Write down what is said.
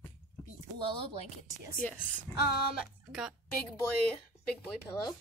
Lolo blanket, yes. Yes. Got big boy pillow.